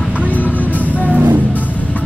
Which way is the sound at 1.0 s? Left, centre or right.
Right.